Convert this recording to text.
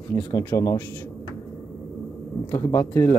W nieskończoność. To chyba tyle.